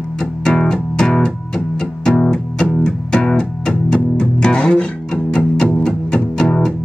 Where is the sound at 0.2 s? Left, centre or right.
Centre.